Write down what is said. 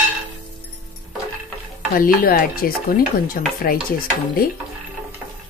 పల్లీలు యాడ్ చేసుకొని కొంచెం ఫ్రై చేసుకోండి.